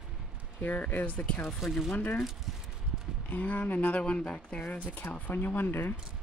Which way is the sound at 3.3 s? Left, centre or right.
Left.